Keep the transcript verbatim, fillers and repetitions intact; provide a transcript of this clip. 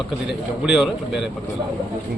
ಪಕ್ಕದಲ್ಲಿ, ಹುಬ್ಬಳ್ಳಿಯವರು, ಬಟ್ ಬೇರೆ ಪಕ್ಕದಲ್ಲಿ.